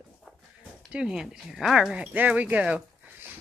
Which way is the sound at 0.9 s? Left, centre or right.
Centre.